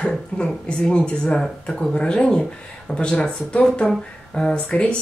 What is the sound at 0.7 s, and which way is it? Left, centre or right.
Speech, centre.